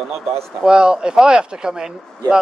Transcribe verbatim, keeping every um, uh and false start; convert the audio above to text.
Not bastard. Well, if I have to come in, Yeah.